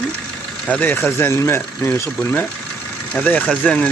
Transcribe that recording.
هذا خزان الماء من يصب الماء، هذا خزان.